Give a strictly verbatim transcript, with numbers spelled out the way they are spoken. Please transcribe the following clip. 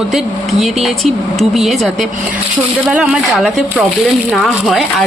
মধ্যে দিয়ে দিয়েছি ডুবিয়ে, যাতে সন্ধ্যেবেলা আমার জ্বালাতে প্রবলেম না হয়। আর।